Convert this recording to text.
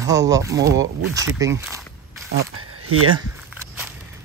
A whole lot more wood chipping up here.